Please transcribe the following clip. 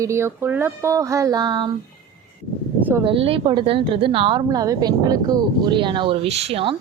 வீடியோக்குள்ளே போகலாம். ஸோ வெள்ளைப்படுதல்ன்றது நார்மலாகவே பெண்களுக்கு உரியான ஒரு விஷயம்.